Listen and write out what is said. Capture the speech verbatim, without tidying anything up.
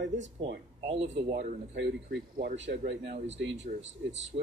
By this point, All of the water in the Coyote Creek watershed right now is dangerous. It's swift.